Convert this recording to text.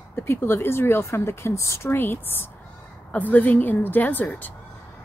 The people of Israel from the constraints of living in the desert.